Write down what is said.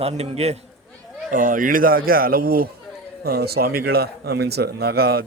ನಾನು ನಿಮಗೆ ಇಳಿದಾಗ ಹಲವು ಸ್ವಾಮಿಗಳ ಮೀನ್ಸ್ ನಾಗ.